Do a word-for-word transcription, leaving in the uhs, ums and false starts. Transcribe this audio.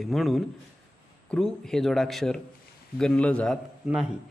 म्हणून क्रू हे जोडाक्षर गणलं जात नाही.